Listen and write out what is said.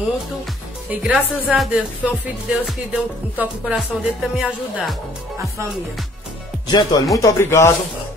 Junto. E graças a Deus, que foi um filho de Deus que deu um toque no coração dele para me ajudar, a família. Gente, olha, muito obrigado.